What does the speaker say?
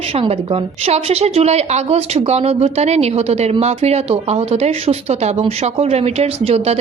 সাংবাদিকগণ। সবশেষে July August গণঅভ্যুত্থানে নিহতদের মাগফিরাত ও আহতদের সুস্থতা এবং সকল রেমিটেন্স যোদ্ধাদের।